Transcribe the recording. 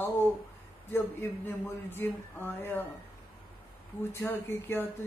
आओ। जब इब्न मुलजिम आया, पूछा कि क्या।